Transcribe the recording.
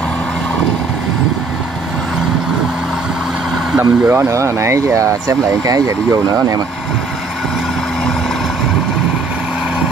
Đâm vô đó nữa, hồi nãy xém lại cái giờ đi vô nữa anh em à.